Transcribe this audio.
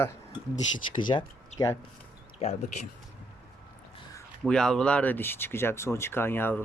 Dişi çıkacak. Gel. Gel bakayım. Bu yavrular da dişi çıkacak, son çıkan yavrular.